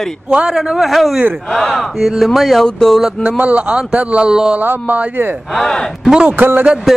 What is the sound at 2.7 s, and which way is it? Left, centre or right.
Speech, centre.